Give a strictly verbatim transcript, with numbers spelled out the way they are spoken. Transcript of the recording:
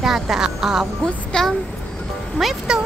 пятое августа. Мы в